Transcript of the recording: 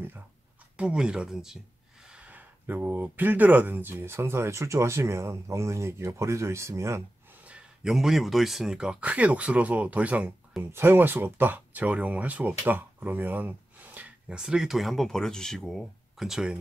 부분이라든지 그리고 필드라든지 선사에 출조하시면 왕눈이에기가 버려져 있으면 염분이 묻어 있으니까 크게 녹슬어서 더 이상 사용할 수가 없다, 재활용할 수가 없다 그러면 그냥 쓰레기통에 한번 버려주시고 근처에